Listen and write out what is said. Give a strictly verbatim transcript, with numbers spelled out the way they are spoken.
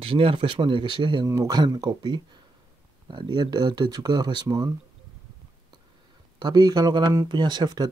Di sini Harvest Moon ya guys ya, yang mau kalian copy. Nah, dia ada, ada juga Harvest Moon. Tapi kalau kalian punya save data.